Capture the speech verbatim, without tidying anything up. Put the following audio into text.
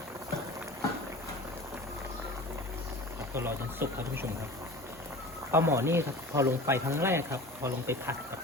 ครับก็รอจนสุกครับท่านผู้ชมครับ ปลาหมอนี่ครับพอลงไฟครั้งแรกครับ พอลงไปผัดครับ